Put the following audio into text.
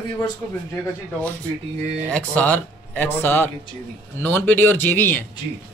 Viewers को मिल जाएगा जी non PTA XR non PTA और जेवी हैं। जी।